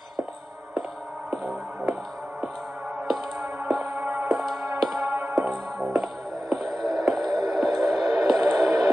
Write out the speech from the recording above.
(no speech)